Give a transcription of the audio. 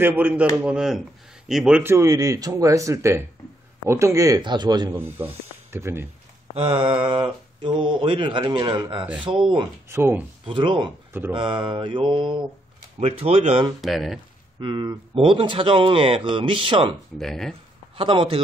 돼버린다는 거는 이 멀티 오일이 첨가했을 때 어떤 게 다 좋아지는 겁니까, 대표님? 요 오일을 가르면은 네. 소음, 소음, 부드러움, 부드러움. 요 멀티 오일은 네네. 모든 차종의 그 미션 네. 하다못해.